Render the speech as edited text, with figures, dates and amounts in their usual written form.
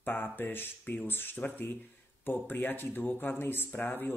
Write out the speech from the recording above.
Pápež Pius IV. Po prijatí dôkladnej správy o